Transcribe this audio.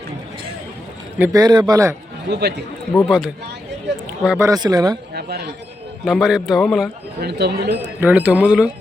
నీ పేరు చెప్పాలే? భూపతి. భూపతి. వ్యాపారస్తులేనా? వ్యాపారం. నంబర్ చెప్తావా మళ్ళా? 29. 29.